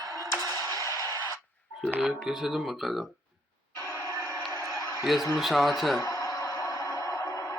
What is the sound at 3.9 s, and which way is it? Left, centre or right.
Music, left.